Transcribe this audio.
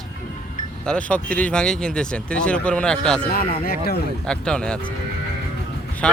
তাহলে সব 30 ভাঙেই কিনতেছেন। 30-এর উপরে মনে হয় একটা আছে? না না না, একটাও নাই। একটাও নেই। আচ্ছা।